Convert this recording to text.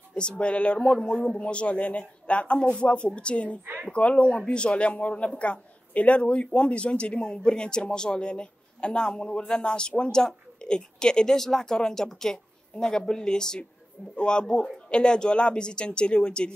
Isi bele lero mo mo yumbu mo zole ne la amo vu afo bicheni bika wala won bi zole mo na bika elero won bi zon jeli mo burgen cir mo zole ne ana mun wala na won jan ke edes la karon jabke na ga bulle si wa bo ele jola bizi cancele won jeli.